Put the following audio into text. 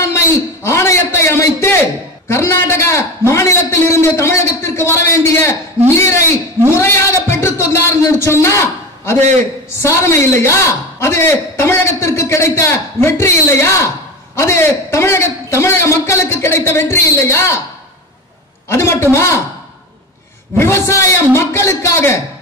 மேலாண்மை ஆணையத்தை அமைத்து கர்நாடக மாநிலத்தில் இருந்து தமிழகத்திற்கு வர வேண்டிய நீரை முறையாக பெற்றுத் தந்தார் என்று சொன்னா அது சாதனை இல்லையா? அது தமிழகத்திற்கு கிடைத்த வெற்றி இல்லையா? அது தமிழக மக்களுக்கு கிடைத்த வெற்றி இல்லையா? அது மட்டுமா? விவசாய மக்களுக்காக.